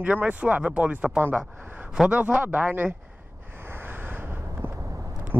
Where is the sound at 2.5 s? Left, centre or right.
Right.